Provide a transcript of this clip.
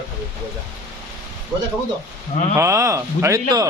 গজা। গজা খাবো তো? হ্যাঁ, এই তো।